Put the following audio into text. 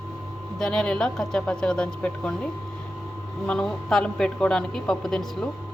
ధనియాలు ఇలా కచ్చాపచ్చగా దంచి పెట్టుకోండి. మనం తాలింపు పెట్టుకోవడానికి పప్పు దినుసులు.